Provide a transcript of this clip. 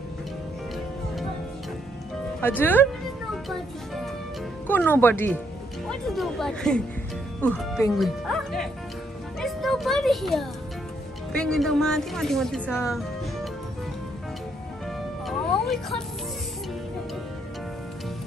हजुर, को nobody? What is nobody? Penguin. There's nobody here. Penguin त माथि माथि माथि छ। Oh, we can't.